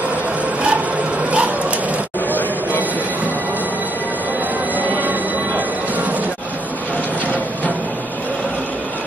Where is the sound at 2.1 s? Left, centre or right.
Left.